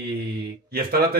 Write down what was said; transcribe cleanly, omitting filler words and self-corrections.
Y estar atento.